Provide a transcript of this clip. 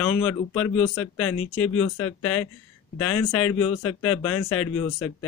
Downward ऊपर भी हो सकता है, नीचे भी हो सकता है, दाएं साइड भी हो सकता है, बाएं साइड भी हो सकता है।